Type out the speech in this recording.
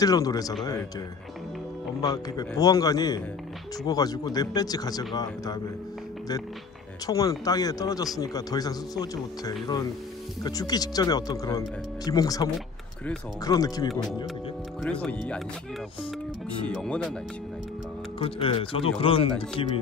딜런 노래잖아요, 이게. 엄마 그러니까 보안관이 죽어가지고 내 배지 가져가. 그다음에 내 총은 땅에 떨어졌으니까 더 이상 쏘지 못해. 이런 그러니까 죽기 직전에 어떤 그런 비몽사몽 그래서 그런 느낌이거든요, 이게. 그래서 이 안식이라고 하는 게 혹시 영원한 안식은 아닐까. 예, 저도 그런 느낌이.